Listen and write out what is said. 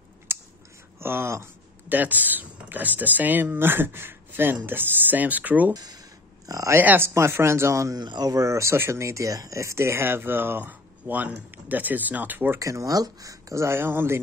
That's the same thing, the same screw. I asked my friends on over social media if they have one that is not working well, because I only